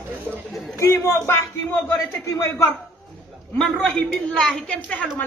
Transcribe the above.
Kii moo baax, kii moo gore, te kii mooy gor. Man Rohey, billaahi, kenn fexeluma.